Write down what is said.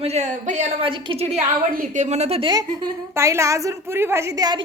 म्हणजे भैयाला माझी खिचडी आवडली, ते म्हणत होते ताईला अजून पुरी भाजी द्या आणि.